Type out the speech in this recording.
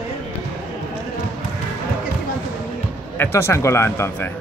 Estos se han colado entonces.